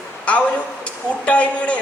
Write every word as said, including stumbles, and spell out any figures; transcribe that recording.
ആ ഒരു കൂട്ടായ്മയുടെ.